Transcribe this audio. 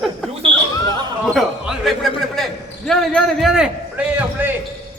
여기서 뭐야? 플레이 플레이 플레이 플레이. 미안해 미안해 미안해. 플레이해요 플레이.